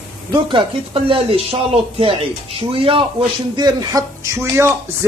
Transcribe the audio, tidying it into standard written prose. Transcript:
دوكا كي تقلى لي ال échalote تاعي شوية، واش ندير؟ نحط شوية.